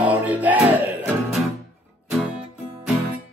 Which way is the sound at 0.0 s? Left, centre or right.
Centre.